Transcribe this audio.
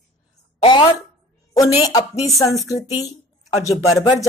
और उन्हें अपनी संस्कृति और जो बर्बर।